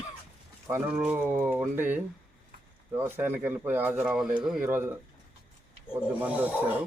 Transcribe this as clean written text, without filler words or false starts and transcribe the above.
పనులు ఉండి వ్యవసాయానికి వెళ్ళిపోయి హాజరు అవ్వలేదు. ఈరోజు కొద్ది మంది వచ్చారు.